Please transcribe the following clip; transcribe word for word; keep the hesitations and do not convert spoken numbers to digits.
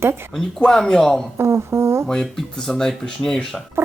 Tak? Oni kłamią! Mhm. Moje pizze są najpyszniejsze.